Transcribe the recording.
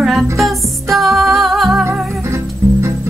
At the start.